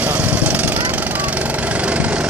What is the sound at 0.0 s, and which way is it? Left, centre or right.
Vehicle, right.